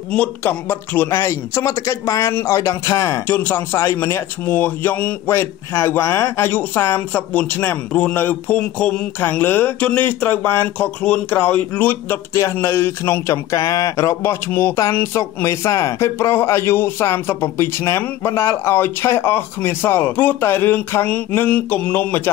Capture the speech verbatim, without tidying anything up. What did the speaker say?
មុតកំបិតខ្លួនឯង។ សមត្ថកិច្ចបានឲ្យដឹងថា ជនសង្ស័យម្នាក់ឈ្មោះយ៉ុងវេតហៅវ៉ា អាយុសាមសិបបួនឆ្នាំ រស់នៅភូមិឃុំខាងលើ។ ជននេះត្រូវបានឃាត់ខ្លួនក្រោយលួចដុតផ្ទះនៅក្នុងចំការរបស់ឈ្មោះតាន់សុកមេសា ភេទប្រុស អាយុសាមសិបប្រាំពីរឆ្នាំ បណ្ដាលឲ្យឆេះអស់គ្មានសល់ ព្រោះតែរឿងខឹងនឹងគំនុំម្ចាស់។